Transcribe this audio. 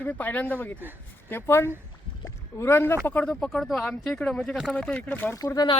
मी पहिल्यांदा बघितली, ते पण उरणला पकडतो पकडतो. आमच्या इकडं म्हणजे कसं माहिती आहे, इकडे भरपूर जण.